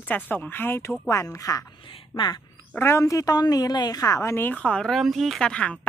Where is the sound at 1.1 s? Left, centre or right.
Left.